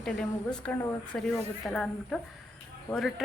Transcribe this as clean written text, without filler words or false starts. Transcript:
ಮುಗಿಸ್ಕೊಂಡು ಹೋಗೋಕೆ ಸರಿ ಹೋಗುತ್ತಲ್ಲ ಅಂದ್ಬಿಟ್ಟು ಹೊರಟ್ರೆ.